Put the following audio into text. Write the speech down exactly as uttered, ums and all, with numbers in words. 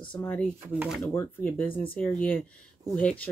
Somebody could be wanting to work for your business here. Yeah, who hacks your